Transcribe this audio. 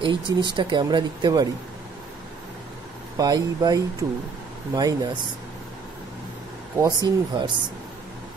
এই জিনিসটাকে আমরা লিখতে পারি pi by two minus cos inverse।